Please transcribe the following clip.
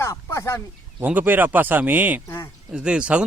அப்பாசாமி. உங்கள் பேர் அப்பாசாமி. இது.